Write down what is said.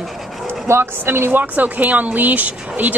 Walks, I mean, he walks okay on leash. He